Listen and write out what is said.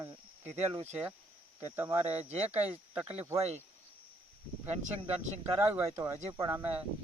કીધેલું છે કે તમારે જે કંઈ તકલીફ હોય, ફેન્સિંગ બેન્સિંગ કરાવ્યું હોય તો હજી પણ અમે.